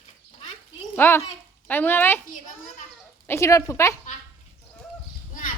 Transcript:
บ่ไปเมื่อไป ไปขี่รถผู้ไป เมื่อหา